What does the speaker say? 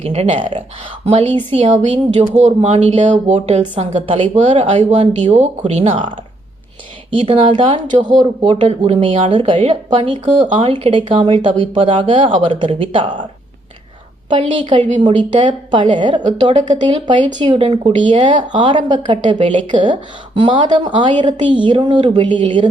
மலேசியாவின் ஜொகூர் மாநில ஓட்டல் சங்க தலைவர் ஐவான் டியோ கூறினார். இதனால்தான் ஜொகூர் ஓட்டல் உரிமையாளர்கள் பணிக்கு ஆள் கிடைக்காமல் தவிப்பதாக அவர் தெரிவித்தார். பள்ளி கல்வி முடித்த பலர் தொடக்கத்தில் பயிற்சியுடன் கூடிய ஆரம்ப கட்ட வேலைக்கு மாதம் 1200 வெள்ளியில்.